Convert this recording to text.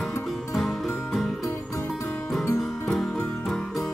(no speech)